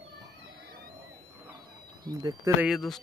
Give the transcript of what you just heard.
देखते रहिए दोस्तों।